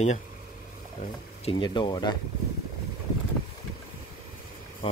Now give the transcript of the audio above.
Nhá. Đấy, chỉnh nhiệt độ ở đây.